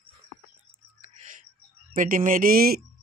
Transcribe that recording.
बेटी मेरी।